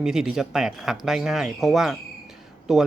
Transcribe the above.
มีสิทธิ์ที่จะแตกหักได้ง่าย เพราะว่า ตัว